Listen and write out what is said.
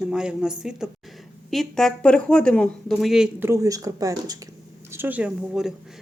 Немає у нас світла. І так, переходимо до моєї другої шкарпеточки. Що ж я вам говорю?